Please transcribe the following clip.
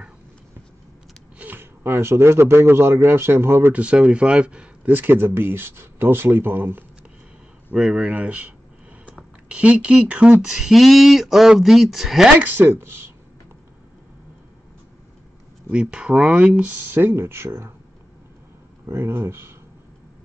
All right, so there's the Bengals autograph, Sam Hubbard to 75. This kid's a beast. Don't sleep on him. Very, very nice. Keke Coutee of the Texans. The prime signature. Very nice.